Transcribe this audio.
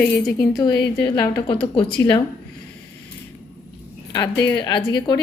হয়ে গেছে, কিন্তু এই যে লাউটা কত কচি লাউ। আজকে করি।